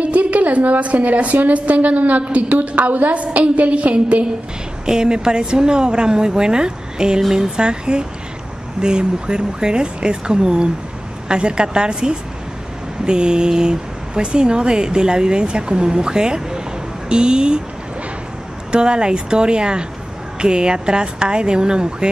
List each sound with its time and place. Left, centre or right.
0.0 s a woman's voice: right
4.8 s speech: centre
18.7 s speech: right